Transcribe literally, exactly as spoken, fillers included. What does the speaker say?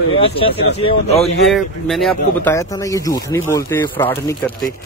अच्छा, सिर्फ ये होता। और ये मैंने आपको बताया था ना, ये झूठ नहीं बोलते, फ्रॉड नहीं करते।